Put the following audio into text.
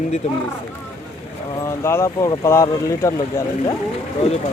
8, 9 ఇస్తుంది. దాదాపు ఒక 16 లీటర్లు గ్యారంటీ. రోజు.